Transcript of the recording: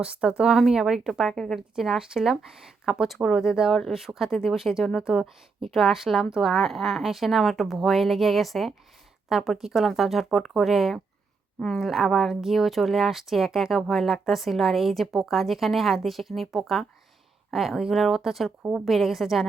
অবস্থা। তো আমি আবার একটু পাকের ঘর কিচেনে আসছিলাম, কাপড় চোপড় রোদে দেওয়ার শুকাতে দেবো সেজন্য তো একটু আসলাম। তো এসে না আমার একটু ভয় লেগে গেছে। তারপর কী করলাম, তার ঝটপট করে আবার গিয়েও চলে আসছি। একা একা ভয় লাগতাছিল। আর এই যে পোকা, যেখানে হাত দিই সেখানেই পোকা, ওইগুলোর অত্যাচার খুব বেড়ে গেছে জানেন।